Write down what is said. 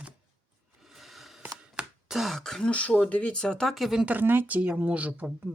Так, ну що, дивіться, атаки в інтернеті я можу.